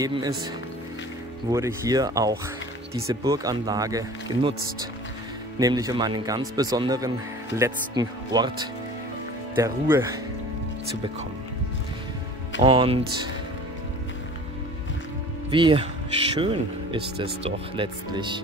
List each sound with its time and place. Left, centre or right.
0.0 s speech: centre
1.5 s speech: centre
5.6 s speech: centre
12.6 s speech: centre
15.5 s speech: centre